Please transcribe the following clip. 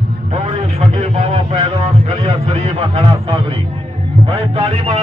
पौड़ी फकीर बाबा पहलवान गलिया शरीफ अखाड़ा सागरी। भाई ताली।